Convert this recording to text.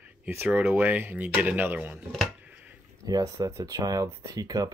You throw it away and you get another one. Yes, that's a child's teacup.